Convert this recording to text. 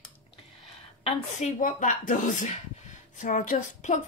and see what that does. So I'll just plug